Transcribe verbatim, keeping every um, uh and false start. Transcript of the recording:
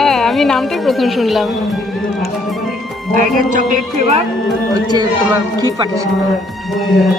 হ্যাঁ, আমি নামটাই প্রথম শুনলাম। আর এটা চকলেট ফ্লেভার হচ্ছে তোমার ক্ষীর পাটিসাপটা।